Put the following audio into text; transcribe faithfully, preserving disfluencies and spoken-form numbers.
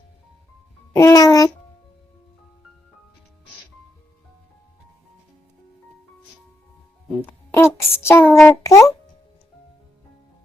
இந்தாங்க. நெக்ஸ்ட் உங்களுக்கு.